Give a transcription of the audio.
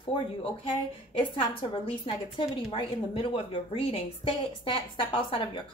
For you, okay? It's time to release negativity right in the middle of your reading. Step outside of your